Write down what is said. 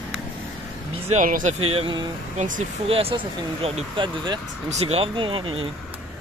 Bizarre, genre ça fait, quand c'est fourré à ça, ça fait une genre de pâte verte. Mais c'est grave bon, hein, mais.